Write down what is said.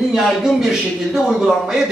Yaygın bir şekilde uygulanmaya